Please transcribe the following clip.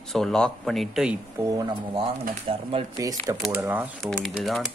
So lock பண்ணிவிட்டு இப்போது நம்ம வாங்கின தெர்மல் பேஸ்ட்டை போடலாம். ஸோ இதுதான்.